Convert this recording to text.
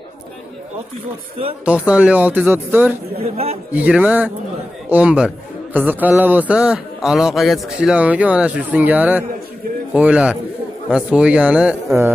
634 90 634 20 11. Qiziqqanlar bo'lsa, aloqaga chiqishinglar mumkin. Mana shu singari qo'ylar. Mana so'ygani.